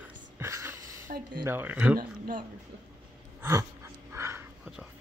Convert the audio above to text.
I did. No. Not really. What the?